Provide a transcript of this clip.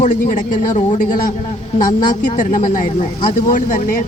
പൊളിഞ്ഞു കിടക്കുന്ന റോഡുകൾ നന്നാക്കി തരണമെന്നായിരുന്നു. അതുപോലെ തന്നെ.